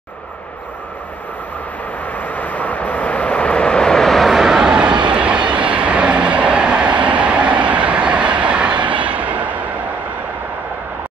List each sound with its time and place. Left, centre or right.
2.1 s vehicle: left; by 4.4 s centre
4.4 s vehicle: centre; by 9.7 s right